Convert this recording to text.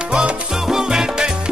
Con su juguete.